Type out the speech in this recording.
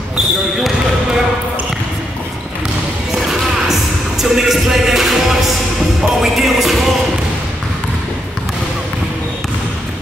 Till niggas played their cards, all we did was wrong.